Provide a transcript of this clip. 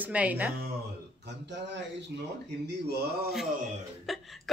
में आई ना। No, Kantara is not Hindi word.